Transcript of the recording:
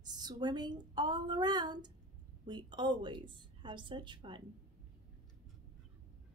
Swimming all around, we always have such fun.